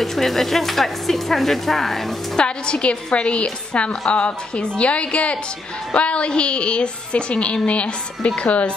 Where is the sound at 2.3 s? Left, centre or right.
Left.